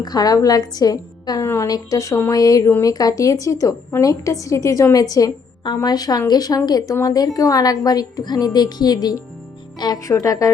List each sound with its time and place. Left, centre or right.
0.0 s a woman's voice: left
1.4 s a woman's voice: left
1.6 s a woman's voice: left
5.6 s a woman's voice: left
10.1 s a woman's voice: left